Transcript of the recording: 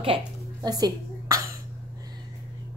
Okay, let's see.